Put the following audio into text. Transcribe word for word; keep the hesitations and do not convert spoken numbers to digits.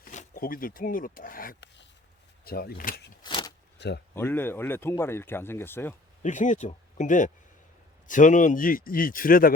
고기들 통로로 딱. 자, 이거 보십시오. 자, 원래 원래 통발은 이렇게 안 생겼어요? 이렇게 생겼죠. 근데 저는 이, 이 줄에다가.